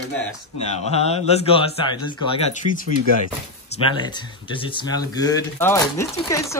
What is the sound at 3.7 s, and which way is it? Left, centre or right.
Speech, centre.